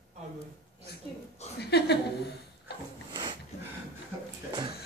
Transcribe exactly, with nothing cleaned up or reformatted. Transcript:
Ugly. Skinny. Cold. Okay.